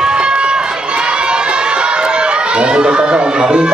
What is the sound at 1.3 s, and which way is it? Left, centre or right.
Chatter, right.